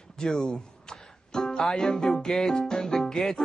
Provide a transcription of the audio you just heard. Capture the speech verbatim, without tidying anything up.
You. I am Bill Gates and the Gates.